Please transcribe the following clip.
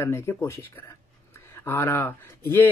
करने की कोशिश करें। और ये।